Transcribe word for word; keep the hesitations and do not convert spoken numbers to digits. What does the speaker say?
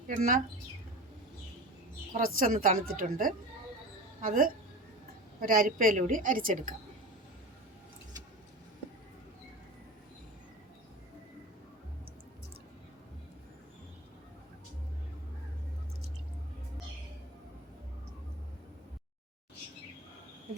എണ്ണ കുറച്ചൊന്ന് തണുത്തിട്ടുണ്ട്. അത് ഒരരിപ്പയിലൂടെ അരിച്ചെടുക്കാം.